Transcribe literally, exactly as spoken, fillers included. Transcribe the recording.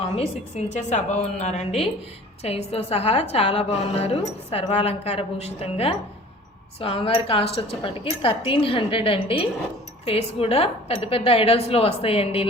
స్వామి six inches above ఉన్నారండి. చైన్స్తో సహా చాలా బాగున్నారు. సర్వాలంకార భూషితంగా. స్వామివారి కాస్ట్ వచ్చేపటికి థర్టీన్ హండ్రెడ్ అండి. ఫేస్ కూడా పెద్ద పెద్ద ఐడల్స్లో వస్తాయండి.